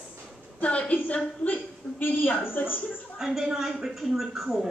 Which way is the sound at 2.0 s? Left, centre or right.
Left.